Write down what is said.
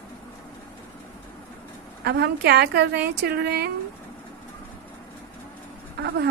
अब हम क्या कर रहे हैं चिल्ड्रन? अब।